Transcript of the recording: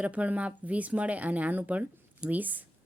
ક્ષેત્રફળ માપ 20 મળે અને આનું પણ 20.